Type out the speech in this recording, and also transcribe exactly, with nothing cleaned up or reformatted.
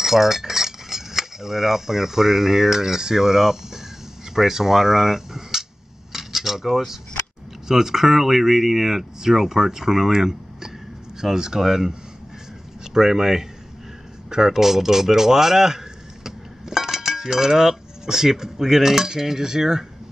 Bark. I lit up. I'm gonna put it in here. I'm gonna seal it up. Spray some water on it. See how it goes. So it's currently reading at zero parts per million. So I'll just go ahead and spray my charcoal with a little bit of water. Seal it up. See if we get any changes here.